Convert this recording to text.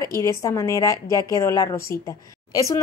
Y de esta manera ya quedó la rosita. Es una